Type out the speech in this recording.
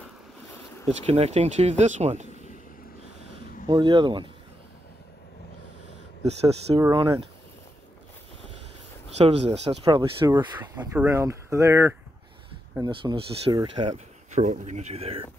It's connecting to this one or the other one. This has sewer on it. So does this. That's probably sewer from up around there. And this one is the sewer tap for what we're going to do there.